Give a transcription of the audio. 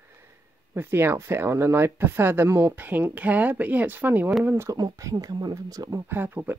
with the outfit on, and I prefer the more pink hair. But yeah, it's funny, one of them's got more pink and one of them's got more purple, but